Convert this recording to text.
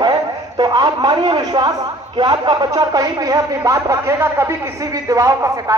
है। तो आप मानिए विश्वास कि आपका बच्चा कहीं भी है अपनी बात रखेगा, कभी किसी भी दबाव का शिकार।